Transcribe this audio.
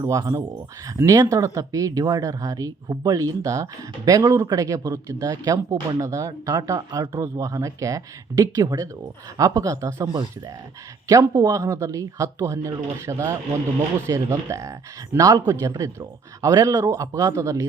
ವಾಹನವು ನಿಯಂತ್ರಣ ತಪ್ಪಿ ಡಿವೈಡರ್ ಹಾರಿ ಹುಬ್ಬಳ್ಳಿಯಿಂದ ಬೆಂಗಳೂರು ಕಡೆಗೆ ಬರುತ್ತಿದ್ದ ಕೆಂಪು ಬಣ್ಣದ ಟಾಟಾ ಆಲ್ಟ್ರೋಜ್ ವಾಹನಕ್ಕೆ ಡಿಕ್ಕಿ ಹೊಡೆದು ಅಪಘಾತ ಸಂಭವಿಸಿದೆ. ಕೆಂಪು ವಾಹನದಲ್ಲಿ 10-12 ವರ್ಷದ ಒಂದು ಮಗು ಸೇರಿದಂತೆ 4 ಜನರಿದ್ದರು. ಅವರೆಲ್ಲರೂ ಅಪಘಾತದಲ್ಲಿ.